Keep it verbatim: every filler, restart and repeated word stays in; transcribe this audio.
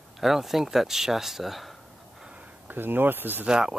I don't think that's Shasta, because north is that way.